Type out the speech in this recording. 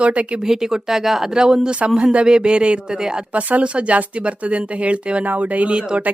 ತೋಟಕ್ಕೆ ಭೇಟಿ ಕೊಟ್ಟಾಗ ಅದರ ಒಂದು ಸಂಬಂಧವೇ ಬೇರೆ ಇರ್ತದೆ. ಅದು ಫಸಲು ಸಹ ಜಾಸ್ತಿ ಬರ್ತದೆ ಅಂತ ಹೇಳ್ತೇವೆ ನಾವು ಡೈಲಿ ತೋಟಕ್ಕೆ.